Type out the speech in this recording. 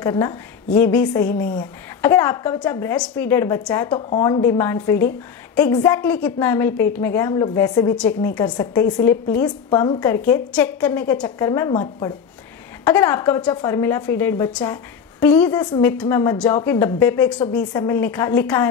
करना ये भी सही नहीं है। अगर आपका बच्चा ब्रेस्ट फीडेड बच्चा है तो on demand feeding exactly कितना ml पेट में गया हम लोग वैसे भी चेक नहीं कर सकते, इसलिए प्लीज़ पंप करके चेक करने के चक्कर में मत पड़ो। अगर आपका बच्चा फार्मूला फीडेड बच्चा है, प्लीज़ इस मिथ में मत जाओ कि डब्बे पे 120 ml लिखा है।